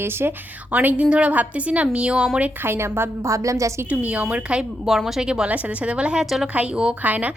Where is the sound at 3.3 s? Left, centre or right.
Right.